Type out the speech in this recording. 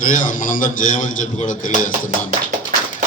మనందరి జయమని చెప్పి కూడా తెలియజేస్తున్నాను.